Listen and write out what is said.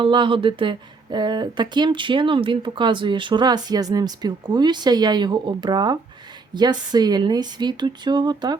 Налагодити. Таким чином він показує, що раз я з ним спілкуюся, я його обрав, я сильний світу цього, так?